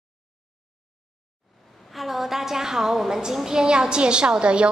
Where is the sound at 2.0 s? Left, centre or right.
Centre.